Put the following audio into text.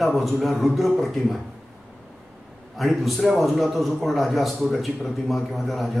बाजूला रुद्र प्रतिमा आहे आणि दुसऱ्या बाजूला तो जो कोण राजा असतो त्याची प्रतिमा किंवा त्या राजा.